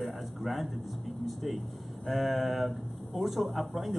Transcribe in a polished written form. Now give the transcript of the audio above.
As granted is a big mistake. Also applying the